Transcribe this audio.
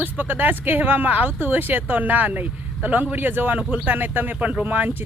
પુષ્પ કદાચ કહેવામાં આવતું હશે તો ના નહીં. તો લોંગ વિડીયો જોવાનું ભૂલતા નહીં, તમે પણ રોમાંચિત.